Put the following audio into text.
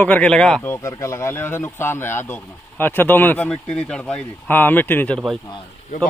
करके लगा, दो करके लगा लिया, वैसे नुकसान रहा दो में। अच्छा, 2 मिनट मिट्टी नहीं चढ़ पाई जी। हाँ, मिट्टी नहीं चढ़ पाई। हाँ। तो।